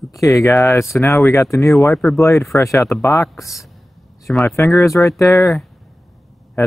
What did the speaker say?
Okay guys, so now we got the new wiper blade fresh out the box. See my finger is right there.